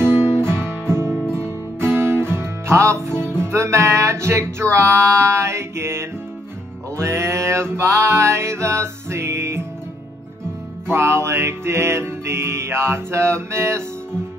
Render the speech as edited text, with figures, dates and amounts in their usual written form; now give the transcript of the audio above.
Puff the Magic Dragon lived by the sea, frolicked in the autumn mist.